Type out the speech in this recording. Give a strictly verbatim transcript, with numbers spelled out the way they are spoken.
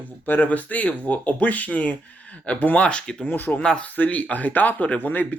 перевести в обичні е, бумажки, тому що в нас в селі агітатори, вони.